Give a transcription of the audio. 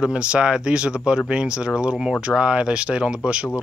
Them inside. These are the butterbeans that are a little more dry. They stayed on the bush a little